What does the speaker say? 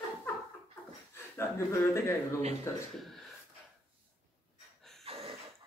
Dat gebeurt ek even ûndertusken.